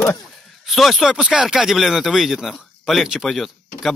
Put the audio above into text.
Стой, стой, пускай Аркадий, блин, это выйдет, нахуй. Полегче пойдет.